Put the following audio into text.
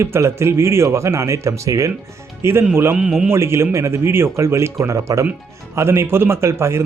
தளத்தில் வீடியோவாக நான் ஏற்றம் செய்வேன். இதன் மூலம் மும்மொழியிலும் எனது வீடியோக்கள் வெளிக்கொணரப்படும். அதனை பொதுமக்கள் பகிர்ந்து.